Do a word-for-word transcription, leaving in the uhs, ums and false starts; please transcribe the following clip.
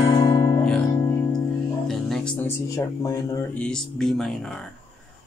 Yan. Then next ng C sharp minor is B minor.